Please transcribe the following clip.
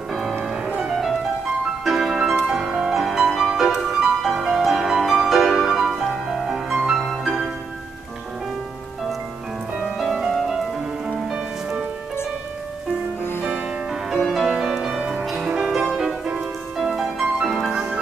(no speech)